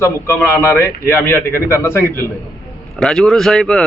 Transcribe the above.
मुक्काम राहणार आहे, हे आम्ही या ठिकाणी त्यांना सांगितलेलं आहे. राजगुरू साहेब.